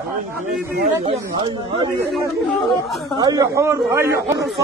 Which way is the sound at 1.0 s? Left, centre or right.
Centre.